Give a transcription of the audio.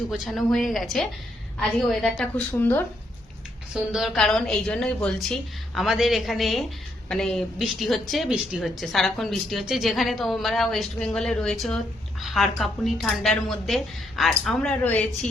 গোছানো হয়ে গেছে। আজকে ওয়েদারটা খুব সুন্দর সুন্দর, কারণ এই জন্যই বলছি, আমাদের এখানে মানে বৃষ্টি হচ্ছে, বৃষ্টি হচ্ছে, সারাক্ষণ বৃষ্টি হচ্ছে। যেখানে তোমরা ওয়েস্ট বেঙ্গলে রয়েছে হাড় কাঁপুনি ঠান্ডার মধ্যে, আর আমরা রয়েছি।